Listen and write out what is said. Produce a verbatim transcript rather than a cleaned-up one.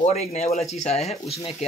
और एक नया वाला चीज़ आया है, उसमें क्या।